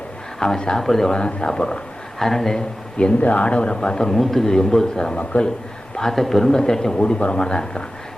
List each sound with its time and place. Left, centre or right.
0.3 s speech: centre
1.2 s a man's voice: left
2.1 s a man's voice: centre
3.2 s speech: left
3.4 s a man's voice: left
4.1 s speech: centre
4.4 s speech: centre
5.1 s a man's voice: left
6.0 s speech: centre
6.5 s speech: left